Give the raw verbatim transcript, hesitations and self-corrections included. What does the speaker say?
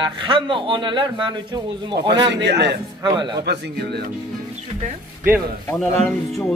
Hamma onalar men uchun o'zimni onamdek aziz, hammalar. Opa singillar ham. Bemalol. Onalarimiz uchun.